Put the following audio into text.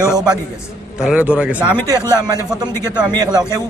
ও বাগি গেছে। তারা ধরা গেছে? না, আমি তো একলা, মানে প্রথম দিকে তো আমি একলা, কেউ।